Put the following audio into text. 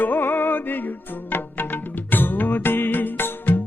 ஜோதியுள் ஜோதியுள் ஜோதி.